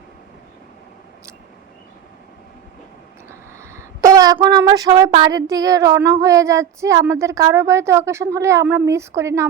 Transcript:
তো এখন আমরা সবাই বাড়ির দিকে রওনা হয়ে যাচ্ছি। আমাদের কারোর বাড়িতে অকেশন হলে আমরা মিস করি না।